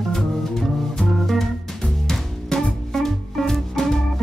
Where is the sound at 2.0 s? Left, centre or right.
Left.